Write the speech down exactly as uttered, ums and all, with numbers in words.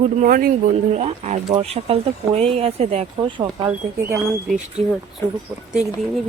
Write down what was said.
Good morning বন্ধুরা। আর বর্ষাকাল তো পড়েই গেছে, দেখো সকাল থেকে কেমন বৃষ্টি হচ্ছে, প্রত্যেক দিনই।